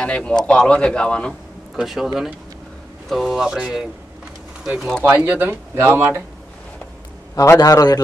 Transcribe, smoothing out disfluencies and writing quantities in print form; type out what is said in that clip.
એને એક મોકો આલવો છે ગાવાનો. કશો વાંધો નહીં. તો આપણે એક મોકો આવી ગયો તમે ગાવા માટે. અવાજ સારો છે.